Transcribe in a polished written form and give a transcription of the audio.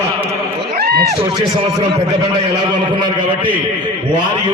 Next వచ్చే సంవత్సరం పెద్ద బండ ఎలాగో అనుకున్నారు కాబట్టి వారి.